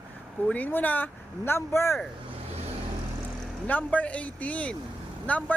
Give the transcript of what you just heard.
Kunin mo na number 18, number